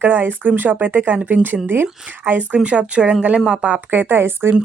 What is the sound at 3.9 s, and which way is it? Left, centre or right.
Speech, right.